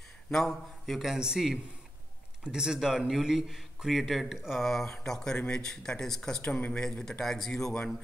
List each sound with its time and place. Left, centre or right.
0.3 s speech: centre
1.1 s a man's voice: centre
5.0 s speech: centre
6.4 s speech: centre